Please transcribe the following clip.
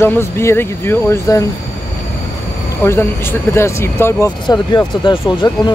Hocamız bir yere gidiyor. O yüzden işletme dersi iptal. Bu hafta sadece bir hafta ders olacak. Onu